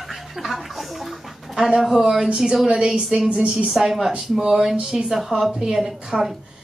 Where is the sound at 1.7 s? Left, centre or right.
Centre.